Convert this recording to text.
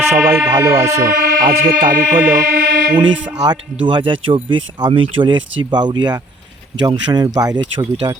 সবাই ভালো আছো। আজকের তারিখ হলো 19/8/2024। আমি চলে এসেছি বাউরিয়া জংশনের বাইরের ছবিটা।